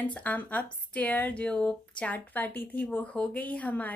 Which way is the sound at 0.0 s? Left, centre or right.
Left.